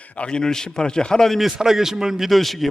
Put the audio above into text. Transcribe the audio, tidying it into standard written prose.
악인을 심판하신 하나님이 살아계심을 믿으시기.